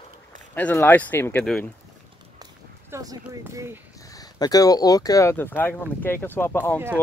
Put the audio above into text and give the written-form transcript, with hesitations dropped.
Eens een livestream doen. Dat is een goed idee. Dan kunnen we ook de vragen van de kijkers wat beantwoorden.